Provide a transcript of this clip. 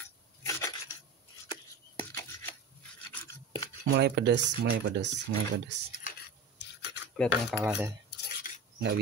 Mulai pedes, mulai pedes, mulai pedes. Kelihatannya kalah deh. Nggak.